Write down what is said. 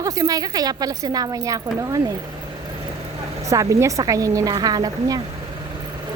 Ako si Maika, kaya pala sinama niya ako noon eh. Sabi niya sa kanya hinahanap niya.